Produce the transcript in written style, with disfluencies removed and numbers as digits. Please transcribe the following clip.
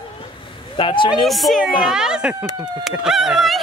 That's her new pool, Mama. Oh my